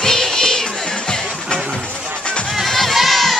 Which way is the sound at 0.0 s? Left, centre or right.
Centre.